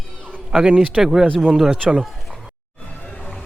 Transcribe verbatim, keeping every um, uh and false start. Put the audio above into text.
আগে নিচটায় ঘুরে আসি বন্ধুরা, চলো।